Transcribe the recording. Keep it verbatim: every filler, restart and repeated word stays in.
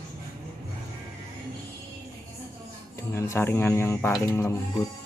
Dengan saringan yang paling lembut.